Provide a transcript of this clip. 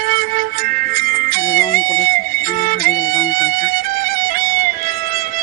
রং করেছে, রং করেছে।